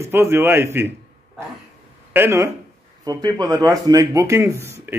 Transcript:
Expose your wife. Anyway, for people that wants to make bookings,